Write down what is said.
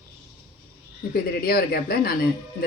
இப்போ இது ரெடியாக ஒரு கேப்பில் நான் இந்த